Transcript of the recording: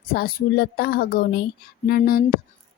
सासू लता हगवणे, नणंद.